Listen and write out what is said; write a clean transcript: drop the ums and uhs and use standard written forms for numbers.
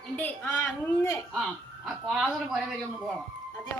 ഉണ്ട്. ആ, അങ്ങ്. ആ ക്വാദർ പുര വരെ ഒന്ന് പോകണം. അതെ.